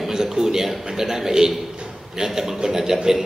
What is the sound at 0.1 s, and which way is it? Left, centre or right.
A man's voice, centre.